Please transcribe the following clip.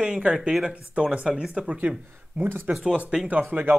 Tem em carteira que estão nessa lista, porque muitas pessoas têm, então acho legal.